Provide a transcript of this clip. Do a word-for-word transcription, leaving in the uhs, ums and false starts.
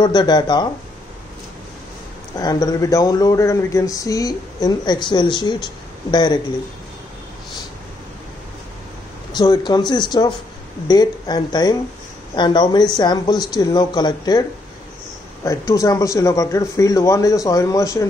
The data, and that will be downloaded and we can see in Excel sheet directly. So it consists of date and time and how many samples till now collected. Right, two samples till now collected. Field one is a soil moisture.